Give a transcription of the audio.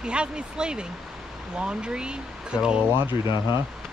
He has me slaving. Laundry, cooking. Got all the laundry done, huh?